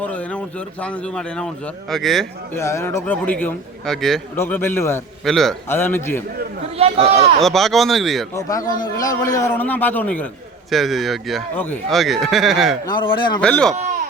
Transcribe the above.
ஒரு என்ன சார் சாதம் சும்மா என்ன சார். ஓகே. என்ன டாக்டரை பிடிக்கும். ஓகே. டாக்டர் பெல்லுவார். வெல்லுவார். அதான் நிச்சயம். அதை பார்க்க வந்துருக்கிறீங்க? ஓ, பார்க்க வந்து வெளியில் வரணும் தான் பார்த்து நிற்கிறேன். சரி சரி, okay. Okay. Okay. நான் ஒரு வடையான வெல்லுவோம்.